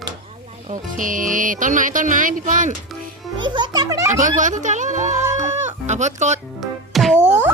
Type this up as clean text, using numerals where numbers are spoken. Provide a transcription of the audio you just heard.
โอเค ต้นไม้ต้นไม้พี่ป้อน มีเพื่อนจับ อ่ะเพิร์ดเพิร์ดจ้าแล้วอ่ะเพิร์ดกด โต